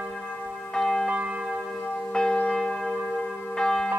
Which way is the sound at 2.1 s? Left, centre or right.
Centre.